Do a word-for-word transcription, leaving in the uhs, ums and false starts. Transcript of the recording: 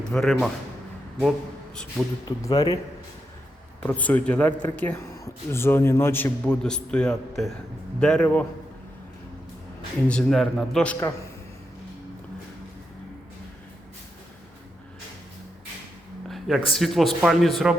Дверима. От будуть тут двері. Працюють електрики. В зоні ночі буде стояти дерево, інженерна дошка. Як світло в спальні зроблено.